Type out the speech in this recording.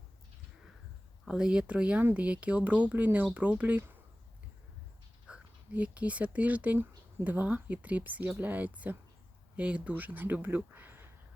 Але є троянди, які оброблюй, не оброблюй. Якийсь тиждень, два, і тріпс з'являється. Я їх дуже не люблю.